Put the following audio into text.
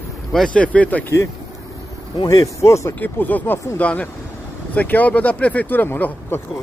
Vai ser feito aqui um reforço aqui para os outros não afundar, né? Isso aqui é obra da prefeitura, mano.